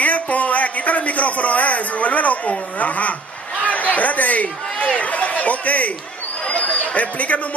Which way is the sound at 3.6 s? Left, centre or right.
Left.